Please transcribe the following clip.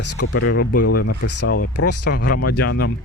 Переробили, написали просто громадянам.